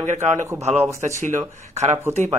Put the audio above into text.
কারণে খুব ভালো অবস্থা ছিল, খারাপ হতেই পারে।